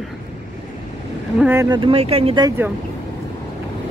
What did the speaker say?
Мы, наверное, до маяка не дойдем.